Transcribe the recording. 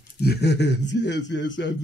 Yes, yes, yes.